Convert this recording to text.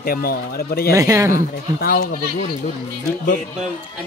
แต่หม้อ บ่ได้ใหญ่ แม่น เตากับบ่รู้นี่รุ่นบิ๊กเบิ้ม เบิ่ง อัน